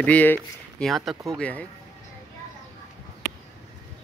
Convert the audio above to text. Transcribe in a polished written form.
अभी ये यहाँ तक हो गया है।